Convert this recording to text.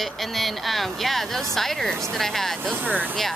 And then, yeah, those ciders that I had, those were, yeah.